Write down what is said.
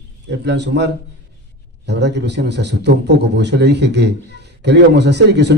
El plan Sumar. La verdad que Luciano se asustó un poco porque yo le dije que lo íbamos a hacer y que se